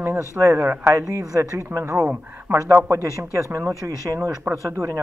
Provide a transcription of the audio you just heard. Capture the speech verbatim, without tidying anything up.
Minutes later, I leave the treatment room. Maždaug po dešimties minučių išeinu iš procedūrinio.